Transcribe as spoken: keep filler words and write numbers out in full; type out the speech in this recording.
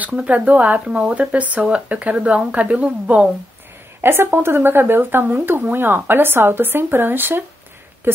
Como é pra doar pra uma outra pessoa, eu quero doar um cabelo bom. Essa ponta do meu cabelo tá muito ruim, ó. Olha só, eu tô sem prancha, que eu